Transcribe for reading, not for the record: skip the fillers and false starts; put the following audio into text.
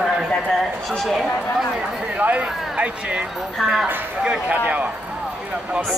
李大哥，谢谢。来，爱坐，好。叫徛掉啊。